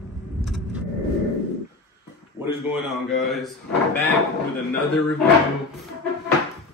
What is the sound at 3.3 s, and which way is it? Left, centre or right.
Drawer open or close, centre.